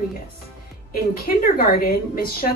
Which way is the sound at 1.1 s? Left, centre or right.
Left.